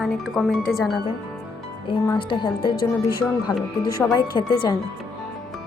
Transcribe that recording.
একটু কমেন্টে জানাবেন। এই মাছটা হেলথের জন্য ভীষণ ভালো, কিন্তু সবাই খেতে চায় না।